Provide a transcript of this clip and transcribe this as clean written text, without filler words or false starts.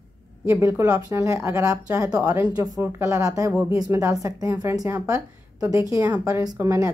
ये बिल्कुल ऑप्शनल है, अगर आप चाहे तो ऑरेंज जो फ्रूट कलर आता है वो भी इसमें डाल सकते हैं फ्रेंड्स यहाँ पर। तो देखिए यहाँ पर इसको मैंने।